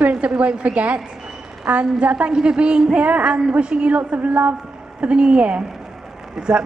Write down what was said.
Experience that we won't forget. And thank you for being here and wishing you lots of love for the new year. Is that